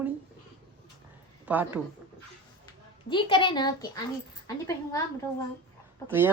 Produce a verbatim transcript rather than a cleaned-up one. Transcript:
પાટું. જી કરે ને કે આની આની પછી હું આમ રહું આમ. તો.